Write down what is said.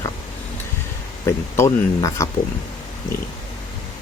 ครับ เป็นต้นนะครับผมนี่